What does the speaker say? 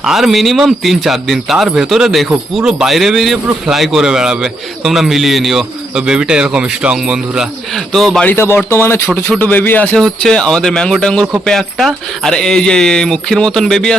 আর minimum 3-4 দিন, তার ভেতরে দেখো পুরো বাইরে বেরিয়ে পুরো ফ্লাই করে বেড়াবে, তোমরা মিলিয়ে নিও। তো বেবিটা এরকম স্ট্রং বন্ধুরা। তো বাড়িতে বর্তমানে ছোট ছোট বেবি আছে হচ্ছে আমাদের ম্যাঙ্গো ট্যাঙ্গোর খোপে একটা, আর এই যে এই মুখির মতন বেবি।